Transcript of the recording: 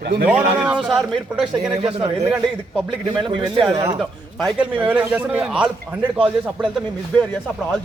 No, no, no, sir, మీరు protest against చేస్తున్నారు. ఎందుకంటే ఇది పబ్లిక్ డిమాండ్. మేము వెళ్ళి అది అడుగుతాం. పైకి వెళ్ళి మేము ఎవరైనా చేస్తే మేము ఆల్ 100 కాల్ చేసి అప్పుడు వెళ్తే మేము మిస్బిహేవ్ చేస్తే అప్పుడు ఆల్.